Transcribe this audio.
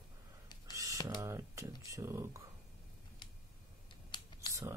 60 যোগ 6।